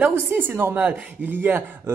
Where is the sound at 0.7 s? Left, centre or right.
Centre.